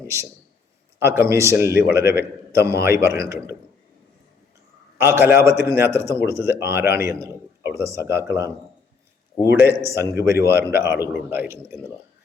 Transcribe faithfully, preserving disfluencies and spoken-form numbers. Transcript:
Commission. ആ കമ്മീഷനിൽ വളരെ വ്യക്തമായി പറഞ്ഞിട്ടുണ്ട് ആ കലാപത്തിന് നേതൃത്വം കൊടുത്തത് ആരാണ് എന്നുള്ളത്. അവിടുത്തെ സഖാക്കളാണ്, കൂടെ സംഘപരിവാറിന്റെ ആളുകളുണ്ടായിരുന്നു എന്നുള്ളതാണ്.